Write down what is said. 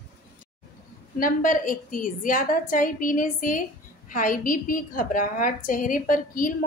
Number 31, ज़्यादा चाय पीने से हाई बीपी, घबराहट, चेहरे पर कील।